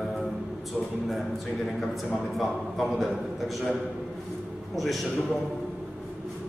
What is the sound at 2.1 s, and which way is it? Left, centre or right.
A man's voice, centre.